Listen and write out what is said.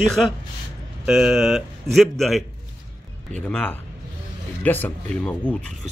الفسيخه زبدة اهي يا جماعة. الدسم اللي موجود في الفسيخ.